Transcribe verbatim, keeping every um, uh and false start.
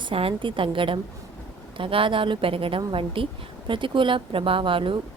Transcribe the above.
శాంతి తగ్గడం, తగాదాలు పెరగడం వంటి ప్రతికూల ప్రభావాలు.